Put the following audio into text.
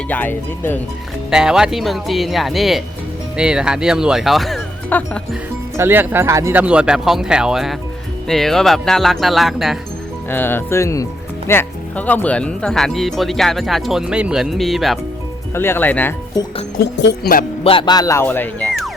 หญ่ๆนิดนึง แต่ว่าที่เมืองจีนเนี่ยนี่ นี่สถานีตำรวจเขา เขาเรียกสถานีตำรวจแบบห้องแถวนะนี่ก็แบบน่ารักน่ารักนะเออซึ่งเนี่ยเขาก็เหมือนสถานีบริการประชาชนไม่เหมือนมีแบบเขาเรียกอะไรนะคุกคุกคุกแบบบ้านเราอะไรอย่างเงี้ย。